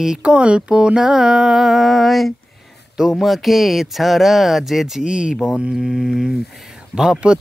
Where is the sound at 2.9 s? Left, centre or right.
Centre.